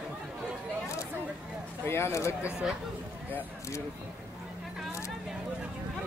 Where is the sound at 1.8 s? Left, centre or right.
Left.